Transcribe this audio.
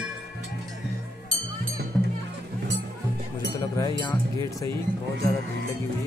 मुझे तो लग रहा है यहाँ गेट से ही बहुत ज़्यादा भीड़ लगी हुई है।